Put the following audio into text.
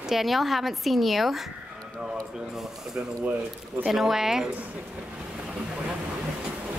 Daniel, haven't seen you. I know, I've been away. Been away?